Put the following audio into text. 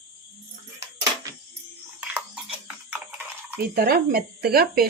ಈ ಥರ ಮೆತ್ತಗ ಪೇಸ್ಟ್.